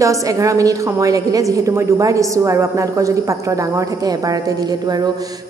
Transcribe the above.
10-11 minute সময় লাগিলে, যিহেতু মই দুবাৰ দিছোঁ আৰু আপোনালোকৰ যদি পাত্ৰ ডাঙৰ থাকে, এবাৰতে দিলেতো আৰু।